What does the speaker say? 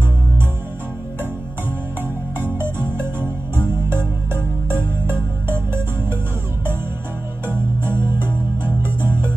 (no speech)